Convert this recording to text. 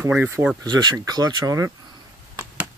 24 position clutch on it.